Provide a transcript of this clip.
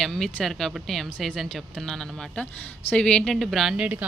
ఎం ఇచ్చారు కాబట్టి M size అని చెప్తున్నాను అనమాట. సో ఇవి ఏంటంటే బ్రాండెడ్.